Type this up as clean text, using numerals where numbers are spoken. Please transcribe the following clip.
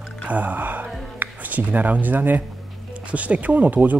ああ、不思議なラウンジだね。そして今日の搭乗。